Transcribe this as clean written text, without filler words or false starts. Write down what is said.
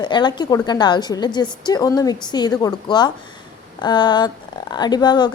ഇളക്കി കൊടുക്കേണ്ട ആവശ്യമില്ല, ജസ്റ്റ് ഒന്ന് മിക്സ് ചെയ്ത് കൊടുക്കുക. അടിഭാഗമൊക്കെ.